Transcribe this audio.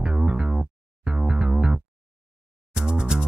(no speech)